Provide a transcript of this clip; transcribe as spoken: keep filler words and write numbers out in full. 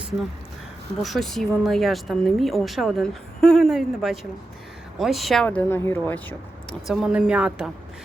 Бо щось і воно, я ж там не мій. О, ще один. Навіть не бачила. Ось ще один огірочок. Це в мене м'ята.